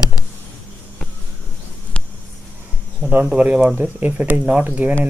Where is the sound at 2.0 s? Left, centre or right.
Centre.